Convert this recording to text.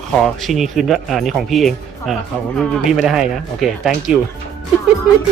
ขอชิ้นนี้คืนด้วยนี่ของพี่เอง ของพี่ไม่ได้ให้นะ โอเค thank you.